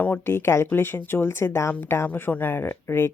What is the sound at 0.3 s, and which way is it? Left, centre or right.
Speech, left.